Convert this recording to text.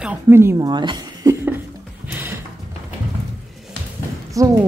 Ja, minimal. So,